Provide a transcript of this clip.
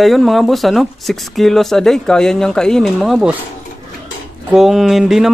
Ayun mga boss, ano, 6 kilos a day kaya niyang kainin mga boss. Kung hindi naman